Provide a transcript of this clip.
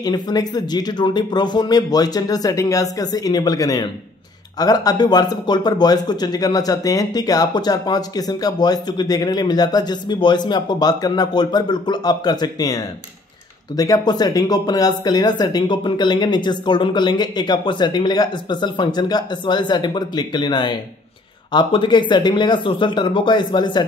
Infinix GT20 Pro phone में voice changer setting आज कैसे इनेबल करें। अगर आप भी व्हाट्सएप कॉल पर वॉइस को चेंज करना चाहते हैं, ठीक है, आपको 4-5 किस्म का वॉइस चूंकि देखने के लिए मिल जाता है, जिस भी वॉइस में आपको बात करना कॉल पर बिल्कुल आप कर सकते हैं। तो देखिए आपको सेटिंग को ओपन कर लेना, सेटिंग को ओपन कर लेंगे, नीचे स्क्रॉल डाउन कर लेंगे, एक आपको सेटिंग मिलेगा स्पेशल फंक्शन का, इस वाले सेटिंग पर क्लिक कर लेना है। आपको देखिए एक सेटिंग मिलेगा सोशल टर्बो का, इस वाले सेटिंग।